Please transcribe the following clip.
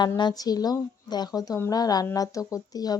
রান্না ছিল, দেখো তোমরা, রান্না তো করতেই হবে।